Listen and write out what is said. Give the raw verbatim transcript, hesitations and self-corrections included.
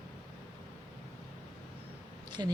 แค่นี้